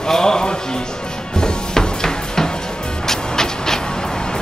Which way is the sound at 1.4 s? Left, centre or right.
Centre.